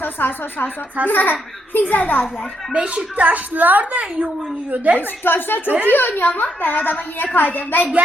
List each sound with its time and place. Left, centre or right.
0.0 s a child's voice: left
2.7 s a woman's voice: right
4.9 s a child's voice: left